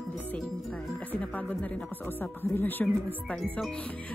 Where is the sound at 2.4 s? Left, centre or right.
Left.